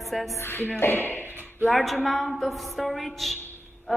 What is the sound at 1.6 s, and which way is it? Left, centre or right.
A woman's voice, centre.